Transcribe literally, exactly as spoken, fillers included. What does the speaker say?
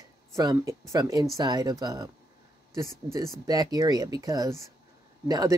from, from inside of, uh, this, this back area, because now that